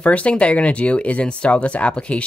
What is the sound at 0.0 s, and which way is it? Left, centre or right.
Speech, left.